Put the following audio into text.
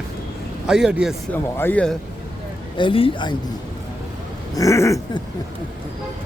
ILDS ဟော IL LEID။